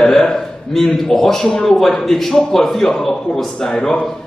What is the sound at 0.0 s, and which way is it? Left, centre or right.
A man's voice, centre.